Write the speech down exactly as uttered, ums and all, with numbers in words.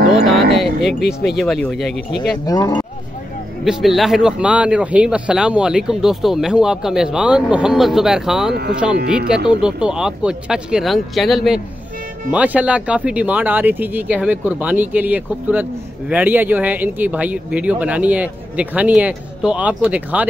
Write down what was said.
दो दांत है, एक बीस में ये वाली हो जाएगी, ठीक है। बिस्मिल्लाहिर्रहमानिर्रहीम। अस्सलाम वालेकुम दोस्तों, मैं हूं आपका मेज़बान मोहम्मद ज़ुबैर ख़ान। खुशामदीद कहता हूं दोस्तों आपको छच के रंग चैनल में। माशाल्लाह काफ़ी डिमांड आ रही थी जी कि हमें कुर्बानी के लिए खूबसूरत वैड़ियाँ जो हैं इनकी भाई वीडियो बनानी है, दिखानी है, तो आपको दिखा।